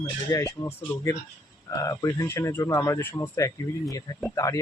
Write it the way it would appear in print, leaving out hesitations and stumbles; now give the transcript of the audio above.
Malaria এই সমস্ত রোগের প্রিভেনশনের জন্য আমরা যে সমস্ত অ্যাক্টিভিটি নিয়ে থাকি তারই।